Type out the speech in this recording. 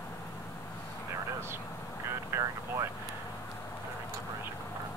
And there it is. Good fairing deploy. Fairing separation confirmed.